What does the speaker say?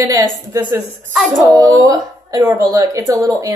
Goodness, this is so adorable. Look, it's a little